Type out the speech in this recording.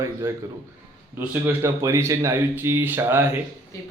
Enjoy करू. दुसरी गोष्ट, परीची आणि आयुषची शाळा आहे.